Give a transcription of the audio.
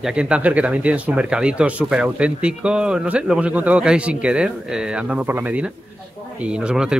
Y aquí en Tánger, que también tienen su mercadito súper auténtico, no sé, lo hemos encontrado casi sin querer, andando por la Medina, y nos hemos atrevido.